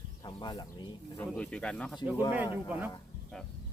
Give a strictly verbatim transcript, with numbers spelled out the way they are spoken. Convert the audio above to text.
ทำบ้านหลังนี้นะครับ ร่วมด้วยช่วยกันเนาะครับ เดี๋ยวคุณแม่อยู่ก่อนเนาะ ครับ